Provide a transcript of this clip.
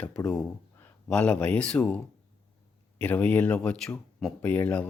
వాళ్ళ వయసు 20 ఏళ్ళు అవ్వచ్చు, 30 ఏళ్ళు.